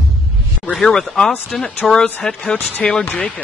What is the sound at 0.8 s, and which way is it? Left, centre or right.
Speech, centre.